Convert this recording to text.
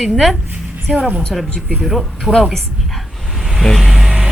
있는 세월아 멈춰라 뮤직비디오로 돌아오겠습니다. 네.